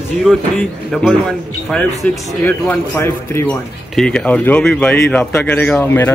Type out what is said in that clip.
03115681531। ठीक है, और जो भी भाई राब्ता करेगा मेरा।